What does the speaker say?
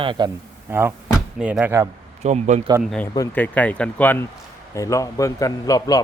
กันเอานี่นะครับชมเบิ่งกันให้เบิ่งใกล้ๆกันก่อนให้เลาะเบิ่งกันรอบๆ